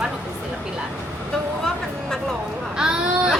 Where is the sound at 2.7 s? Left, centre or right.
Centre.